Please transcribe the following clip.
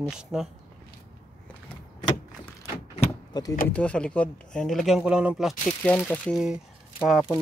Na. Pati dito sa likod. Ayan, nilagyan ko lang ng plastic yan kasi kahapon.